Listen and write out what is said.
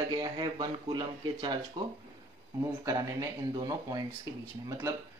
गया है 1 कूलम के चार्ज को मूव कराने में इन दोनों पॉइंट्स के बीच में। मतलब।